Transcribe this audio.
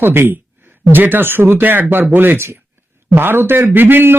যেটা শুরুতে একবার বলেছি, ভারতের বিভিন্ন